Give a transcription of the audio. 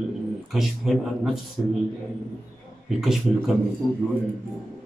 الكشف هيبقى نفس الكشف اللي كان بيقول.